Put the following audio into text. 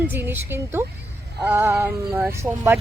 জিনিস কিন্তু সোমবার।